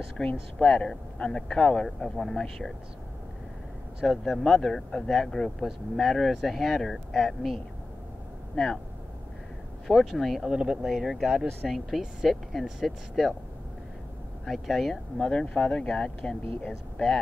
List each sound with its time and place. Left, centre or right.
0.2 s speech: centre
4.0 s speech: centre
9.8 s speech: centre
10.5 s speech: centre
10.9 s speech: centre
14.4 s speech: centre
15.1 s speech: centre